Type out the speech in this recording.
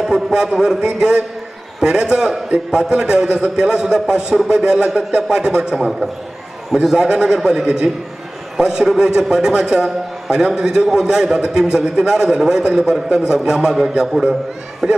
फुटपाथवरती जे पेढ्याचं एक पातेलं ठेवायचं असतं त्याला सुद्धा 500 रुपये द्यायला लागतात त्या पाठीमागच्या मालकाला. म्हणजे जागा नगरपालिकेची, 500 रुपयाच्या पाठीमागच्या. आणि आमचे तिचे बोलते आहेत आता टीम सगळी, ते नाराज झाले, वैतागले परत, त्यांना सांगू घ्या मागं घ्या पुढं. म्हणजे.